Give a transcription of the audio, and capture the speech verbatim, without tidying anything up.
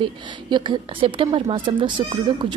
ఈ యొక్క సెప్టెంబర్ మాసంలో శుక్రుడు, కుజుడు.